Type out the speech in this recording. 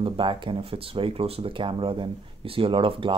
The back, and if it's very close to the camera, then you see a lot of glass.